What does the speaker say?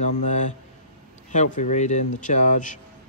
On there, healthy reading, the charge.